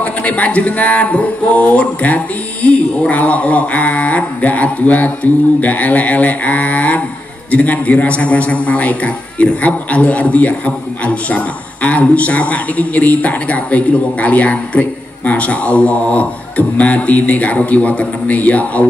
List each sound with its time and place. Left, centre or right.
0.0 s a man's voice: left